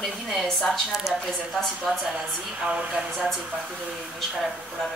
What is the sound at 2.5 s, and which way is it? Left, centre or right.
Speech, right.